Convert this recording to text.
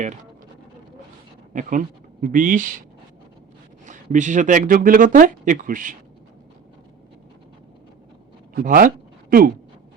এখন 20, 20-এর সাথে 1 যোগ দিলে কত হয়? 21 ভাগ 2।